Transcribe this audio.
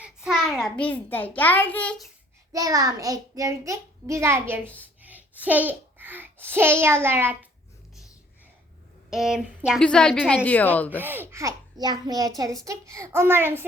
Sonra biz de geldik. Devam ettirdik. Güzel bir şey olarak yapmaya Güzel bir video çalıştık. oldu. Yapmaya çalıştık. Umarım.